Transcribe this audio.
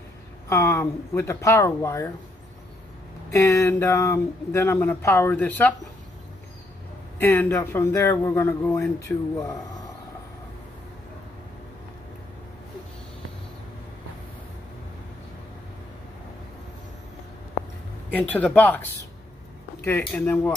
with the power wire. And then I'm going to power this up. And from there, we're going to go into the box. Okay, and then we'll